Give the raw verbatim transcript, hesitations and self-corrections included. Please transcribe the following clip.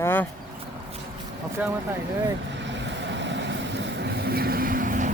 อ่ะ เอาเครื่องมาใส่เลย